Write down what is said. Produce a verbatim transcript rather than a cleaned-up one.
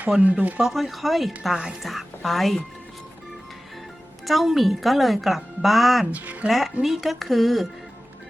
คนดูก็ค่อยๆตายจากไป เจ้าหมีก็เลยกลับบ้าน และนี่ก็คือ